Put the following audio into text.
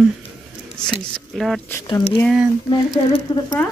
Size large también.